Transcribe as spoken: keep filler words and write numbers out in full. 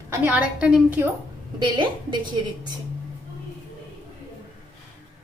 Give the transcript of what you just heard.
আমি আর একটা নিমকিও বেলে দেখিয়ে দিচ্ছি।